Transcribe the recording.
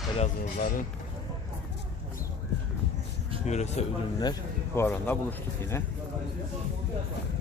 Elazığlıların yöresel ürünler fuarında buluştuk yine.